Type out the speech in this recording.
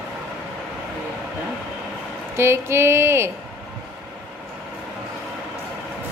กีกี้